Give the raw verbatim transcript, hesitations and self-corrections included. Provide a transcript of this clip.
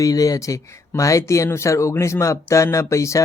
રહ્યા છે. માહિતી અનુસાર ઓગણીસમા હપ્તાના પૈસા.